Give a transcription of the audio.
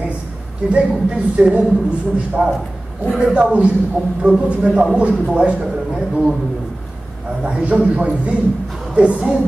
Que vem com piso cerâmico do sul do estado, com produtos metalúrgicos do oeste catarinense, na região de Joinville, tecido.